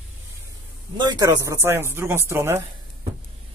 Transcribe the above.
No i teraz wracając w drugą stronę.